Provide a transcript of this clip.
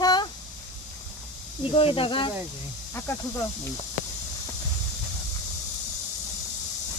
이거에다가 아까 그거.